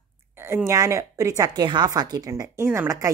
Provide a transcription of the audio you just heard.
ഞാൻ ഒരു ചക്കയെ ഹാഫ് ആക്കിയിട്ടുണ്ട്. ഇനി നമ്മുടെ കൈ.